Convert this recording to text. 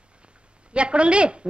ఎక్కడుంది?